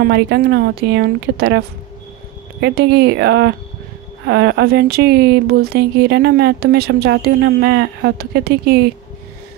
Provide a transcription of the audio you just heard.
हमारी कंगना होती हैं उनकी तरफ। तो कहते हैं कि अव्यांशी बोलते हैं कि रैना मैं तुम्हें समझाती हूँ ना मैं, तो कहती कि।